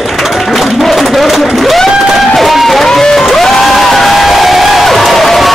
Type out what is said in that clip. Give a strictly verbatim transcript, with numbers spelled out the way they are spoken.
You should not be.